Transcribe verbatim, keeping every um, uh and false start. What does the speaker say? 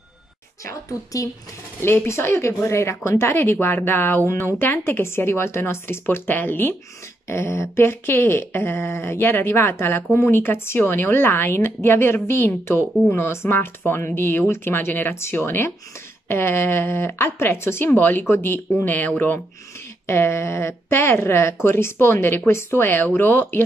Ciao a tutti! L'episodio che vorrei raccontare riguarda un utente che si è rivolto ai nostri sportelli eh, perché eh, gli era arrivata la comunicazione online di aver vinto uno smartphone di ultima generazione eh, al prezzo simbolico di un euro. Eh, per corrispondere questo euro gli è